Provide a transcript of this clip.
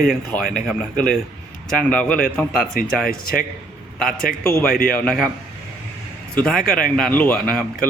ยังถอยนะครับนะก็เลยช่างเราก็เลยต้องตัดสินใจเช็คตัดเช็คตู้ใบเดียวนะครับ สุดท้ายก็แรงดันรั่วนะครับก็